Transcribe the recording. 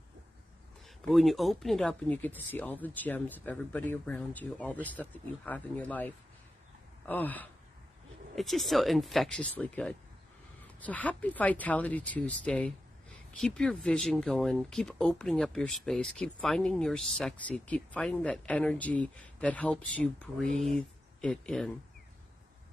But when you open it up and you get to see all the gems of everybody around you, all the stuff that you have in your life, oh, it's just so infectiously good. So happy Vitality Tuesday. Keep your vision going. Keep opening up your space. Keep finding your sexy. Keep finding that energy that helps you breathe it in.